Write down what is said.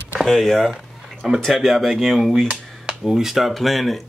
Hey you all, I'ma tap you all back in when we start playing it.